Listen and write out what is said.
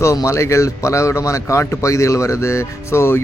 So மலைகள், பல விதமான காட்டு பகுதிகள் வருது. ஸோ